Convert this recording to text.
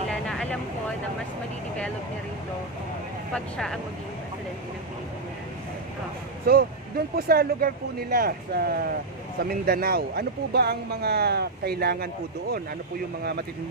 Na alam ko na mas madidevelop niya rito pag siya ang magiging presidente ng Pilipinas. Oo. So, doon po sa lugar po nila sa Mindanao, ano po ba ang mga kailangan po doon? Ano po yung mga matitinding